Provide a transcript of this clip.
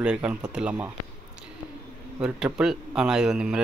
இருக்கான்னு பார்த்துடலாமா? ஒரு ட்ரிபிள், ஆனால் இது வந்து மிரர்.